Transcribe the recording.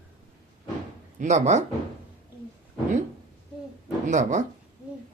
ఉందామా? ఉందామా?